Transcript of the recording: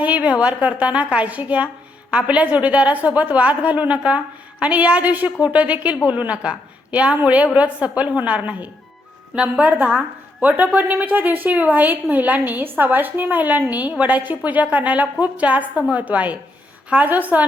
व्यवहार करताना काळजी घ्या. आपल्या जोडीदारासोबत वाद घालू नका आणि या दिवशी खोटं देखील बोलू नका. यामुळे व्रत सफल होणार नाही. नंबर 10, वटपौर्णिमेच्या दिवशी विवाहित महिलांनी, सवाष्णी महिलांनी वडाची पूजा करण्याला खूप जास्त महत्त्व आहे. हा जो सण